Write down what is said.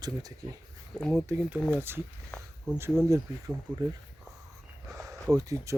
জমি থেকে। এই মুহূর্তে কিন্তু আমি আছি মুন্সিগঞ্জের বিক্রমপুরের ঐতিহ্য।